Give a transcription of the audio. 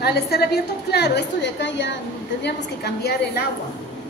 Al estar abierto, claro, esto de acá ya tendríamos que cambiar el agua.